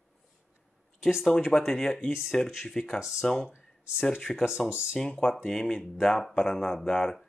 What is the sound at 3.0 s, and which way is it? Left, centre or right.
Speech, centre.